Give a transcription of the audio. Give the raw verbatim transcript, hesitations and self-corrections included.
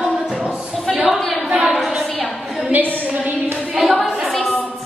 Och förlåt igen för att jag var så sen. Nej, jag var inte sist.